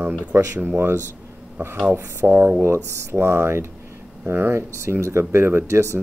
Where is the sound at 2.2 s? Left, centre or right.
Right.